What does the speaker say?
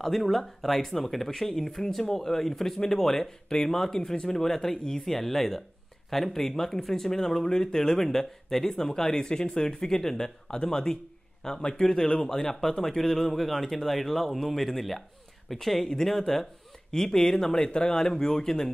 അതിനുള്ള റൈറ്റ്സ് നമുക്കുണ്ട്. പക്ഷേ ഇൻഫ്രിഞ്ച്മെൻറ്റ് പോലെ, trade mark infringement പോലെ അത്ര ഈസി അല്ല ഇത്. കാരണം trade mark infringement നമ്മളുള്ളൊരു തെളിവുണ്ട്, that is നമുക്ക് ആ രജിസ്ട്രേഷൻ സർട്ടിഫിക്കറ്റ് ഉണ്ട്, അത് മതി. മറ്റൊരു തെളിവും അതിനപ്പുറത്ത് മറ്റൊരു തെളിവും നമുക്ക് കാണിക്കേണ്ടതായിട്ടുള്ള ഒന്നും വരുന്നില്ല. പക്ഷേ ഇതിനകത്ത് ഈ പേര് നമ്മൾ എത്ര കാലം ഉപയോഗിക്കുന്നുണ്ട്.